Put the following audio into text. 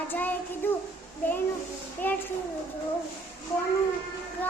રાજાએ કીધું, બેયનું પેટ જોઉં કોનું.